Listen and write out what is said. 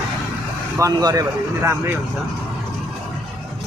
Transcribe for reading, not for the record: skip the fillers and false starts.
बन्द गऱ्यो भने पनि राम्रै हुन्छ।